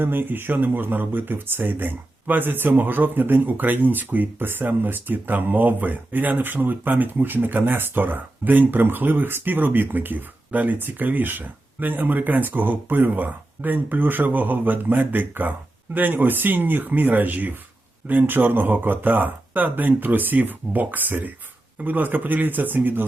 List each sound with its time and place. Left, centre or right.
0.0 s speech: right